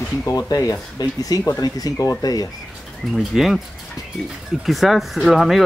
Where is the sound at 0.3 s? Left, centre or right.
Left.